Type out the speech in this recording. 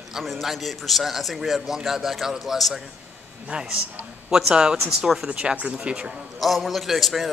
I mean, 98%. I think we had one guy back out at the last second. Nice. What's in store for the chapter in the future? We're looking to expand.